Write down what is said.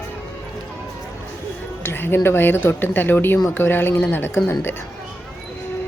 ഡ്രാഗന്റെ വയറ് തൊട്ടും തലോടിയും ഒക്കെ ഒരാളിങ്ങനെ നടക്കുന്നുണ്ട്.